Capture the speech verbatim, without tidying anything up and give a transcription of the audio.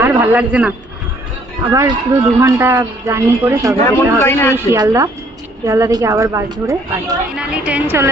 আর ভাল লাগছে না, আবার পুরো দু ঘন্টা জার্নি করে তবে যেতে হবে সেই শিয়ালদা। শিয়ালদা থেকে আবার বাস ধরে বাড়ি। ফাইনালি ট্রেন চলে।